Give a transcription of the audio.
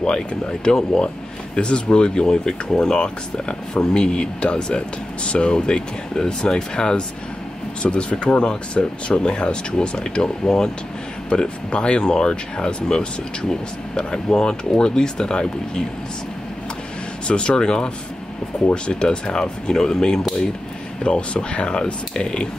Like and that I don't want, this is really the only Victorinox that, for me, does it. So this knife has, so this Victorinox certainly has tools that I don't want, but it by and large has most of the tools that I want, or at least that I would use. So starting off, of course, it does have, you know, the main blade. It also has a